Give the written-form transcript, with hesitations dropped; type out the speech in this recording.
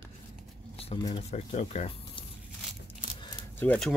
Still manifest. Okay. So we got two more.